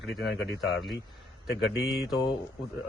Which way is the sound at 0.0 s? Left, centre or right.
Left.